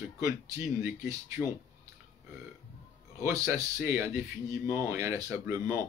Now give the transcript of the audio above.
Se coltine des questions ressassées indéfiniment et inlassablement.